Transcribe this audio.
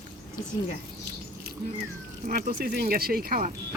চিচিঙ্গা। তোমার তো চিচিঙ্গা সেই খাওয়া।